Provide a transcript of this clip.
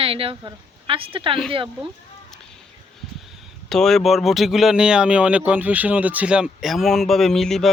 হ্যাঁ, এটাও পারো, আস্তে টান দিও আব্বু। তো এই বরবটিগুলো নিয়ে আমি অনেক কনফিউশনের মধ্যে ছিলাম, এমনভাবে মিলিবাগ।